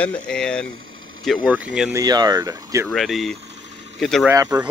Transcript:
And get working in the yard. Get ready, get the wrapper.